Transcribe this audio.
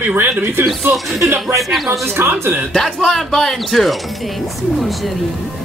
Be random. You could still end up right back on this continent. That's why I'm buying two. Thanks, mon chéri.